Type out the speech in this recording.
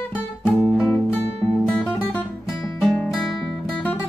(no speech)